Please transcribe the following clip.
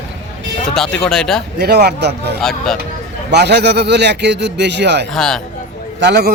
আচ্ছা, দাঁতে কটা এটা? এটাও 8 দাঁত ভাই। 8 দাঁত। বাসায় দাঁতে তুলে 1 কেজি দুধ বেশি হয়। হ্যাঁ। তাহলে।